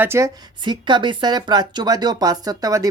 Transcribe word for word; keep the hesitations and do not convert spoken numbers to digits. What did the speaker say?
আছে শিক্ষা বিস্তারে প্রাচ্যবাদী ও পাশ্চাত্যবাদী।